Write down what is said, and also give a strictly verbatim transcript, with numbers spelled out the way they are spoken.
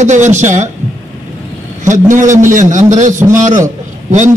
ವರ್ಷ ಹದಿನೇಳು ಮಿಲಿಯನ್ ಅಂದ್ರೆ ಸುಮಾರು ಒಂದು.